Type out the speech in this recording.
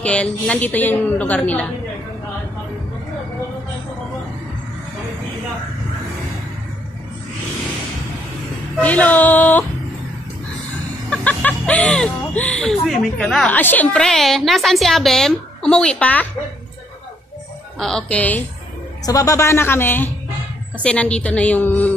Nandito yung lugar nila. Hello! Swimming ka na. Ah, syempre. Nasaan si Abem? Umuwi pa? Ah, okay. So, bababa na kami. Kasi nandito na yung